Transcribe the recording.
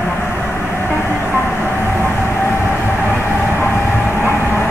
北13条行きます。お出口は左側。